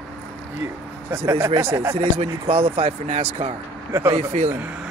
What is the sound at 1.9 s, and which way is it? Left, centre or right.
Speech, right.